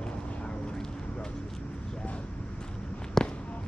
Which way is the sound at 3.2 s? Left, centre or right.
Centre.